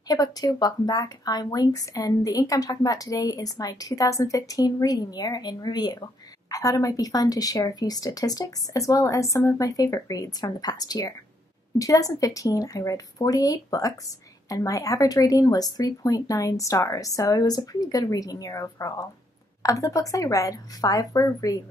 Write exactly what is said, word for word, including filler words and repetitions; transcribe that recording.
Hey BookTube, welcome back. I'm Winx, and the ink I'm talking about today is my two thousand fifteen reading year in review. I thought it might be fun to share a few statistics as well as some of my favorite reads from the past year. In two thousand fifteen, I read forty-eight books, and my average rating was three point nine stars, so it was a pretty good reading year overall. Of the books I read, five were rereads.